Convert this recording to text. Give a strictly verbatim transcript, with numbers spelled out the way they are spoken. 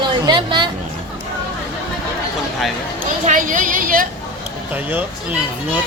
ร่อยแม่แม่ คนไทยไหม ของไทยเยอะเยอะเยอะ ใจเยอะนี่เนื้อ